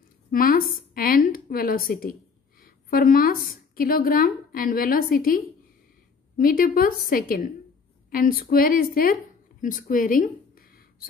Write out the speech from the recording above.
Mass and velocity. For mass, kilogram, and velocity meter per second, and square is there, I am squaring. So